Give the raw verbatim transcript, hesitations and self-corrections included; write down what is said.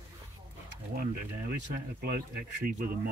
I wonder now, is that a bloke actually with a